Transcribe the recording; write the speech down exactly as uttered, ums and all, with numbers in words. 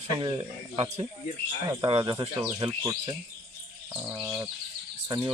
সঙ্গে আছে, হ্যাঁ, তারা যথেষ্ট হেল্প করছেন। আর স্থানীয়।